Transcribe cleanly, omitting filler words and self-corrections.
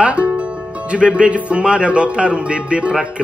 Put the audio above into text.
De beber, de fumar e adotar um bebê pra